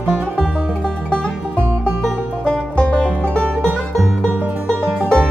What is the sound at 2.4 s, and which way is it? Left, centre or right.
Music, left.